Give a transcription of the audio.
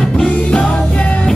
We don't care.